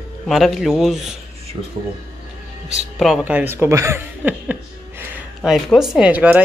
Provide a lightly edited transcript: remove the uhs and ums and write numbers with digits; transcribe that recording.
Maravilhoso. Deixa eu ver se ficou bom. Prova, Caio, se ficou bom. Aí ficou assim, gente. Agora.